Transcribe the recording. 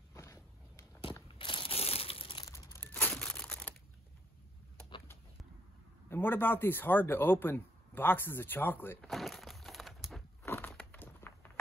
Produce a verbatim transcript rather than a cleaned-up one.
And what about these hard to open boxes of chocolate?